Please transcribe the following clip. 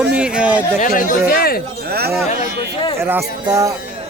আমি দেখেন যে রাস্তা।